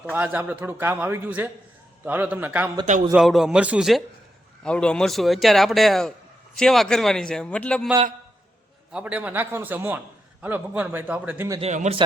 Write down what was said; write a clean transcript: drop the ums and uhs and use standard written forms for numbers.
તો આજ આપણે થોડું કામ આવી ગયું છે, તો હાલો તમને કામ બતાવું. જો આવડો મરસું છે, આવડો મરસું અત્યારે આપણે સેવા કરવાની છે, મતલબમાં આપણે એમાં નાખવાનું છે મોન. હાલો ભગવાનભાઈ, તો આપણે ધીમે ધીમે મરસા.